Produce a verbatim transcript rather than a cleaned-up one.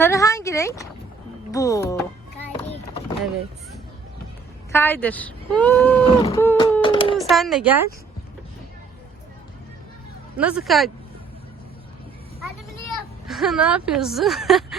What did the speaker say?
Sarı hangi renk? Bu. Kaydı. Evet. Kaydır. Huhu. Sen de gel. Nasıl kay? Hadi biliyorum. Ne yapıyorsun?